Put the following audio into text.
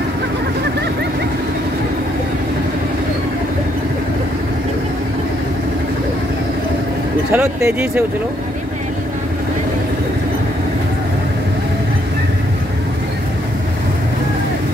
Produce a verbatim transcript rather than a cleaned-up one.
उछलो, तेजी से उछलो।